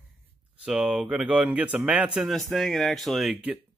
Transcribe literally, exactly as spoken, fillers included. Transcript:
So gonna go ahead and get some mats in this thing and actually get